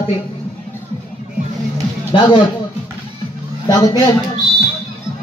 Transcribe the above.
Dagot. Dagot ngayon.